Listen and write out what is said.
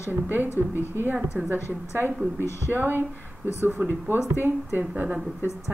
Date will be here, transaction type will be showing Yusufu depositing 10,000 the first.